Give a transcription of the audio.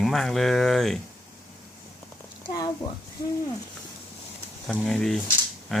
มากเลย 9 บวก 5 ทำไงดี